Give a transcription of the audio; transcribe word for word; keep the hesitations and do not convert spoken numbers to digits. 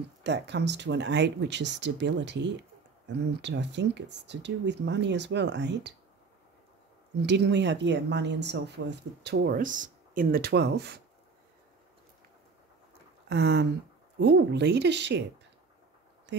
That comes to an eight, which is stability. And I think it's to do with money as well, eight. And didn't we have, yeah, money and self-worth with Taurus in the twelfth? Um, ooh, leadership.